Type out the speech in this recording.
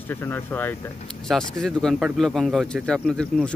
স্টেশনের সহায়তায়। আচ্ছা, আজকে যে দোকানপাটগুলো ভাঙ্গা হচ্ছে, এতে আপনাদের কোনো?